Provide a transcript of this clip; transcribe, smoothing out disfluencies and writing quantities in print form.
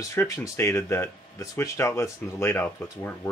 Description stated that the switched outlets and delayed outputs weren't